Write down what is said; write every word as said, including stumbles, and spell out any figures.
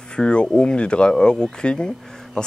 Für um die drei Euro kriegen. Was